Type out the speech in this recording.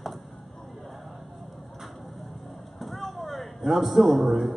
And I'm still a Marine.